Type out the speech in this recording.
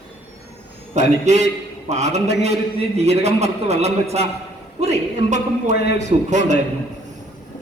തനിക്ക് പാടുണ്ടെങ്കിൽ ഒരു ജീരകം വറുത്ത് വെള്ളം വെച്ച ഒരു ഏമ്പക്കം പോയ ഒരു സുഖം ഉണ്ടായിരുന്നു.